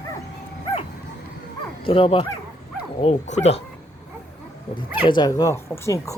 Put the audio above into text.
들어봐. 어우, 크다. 우리 태자가 훨씬 커.